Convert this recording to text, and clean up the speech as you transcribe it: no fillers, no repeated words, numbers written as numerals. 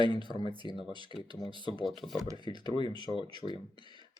День інформаційно важкий, тому в суботу добре фільтруємо, що чуємо.